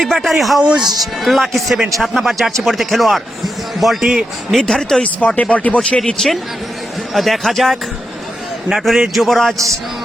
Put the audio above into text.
Battery house lucky 7, 7 নম্বর jersey পরিহিত খেলোয়াড় বলটি নির্ধারিত স্পটে বলটি বসিয়ে দিচ্ছেন। দেখা যাক নাটোরের যুবরাজ।